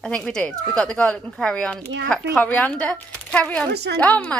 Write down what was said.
I think we did. We got the garlic and coriander. Yeah, coriander? Coriander. Oh my.